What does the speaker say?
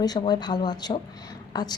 সবাই ভালো আছো। আজকে।